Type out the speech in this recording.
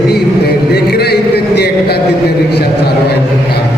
इथं लेकरं इथं, ती एकटा तिथे रिक्षा चालवायचं काम.